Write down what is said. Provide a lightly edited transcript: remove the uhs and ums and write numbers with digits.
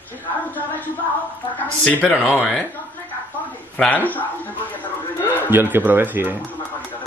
Sí, pero no, ¿eh? ¿Fran? Yo el que probé sí, ¿eh?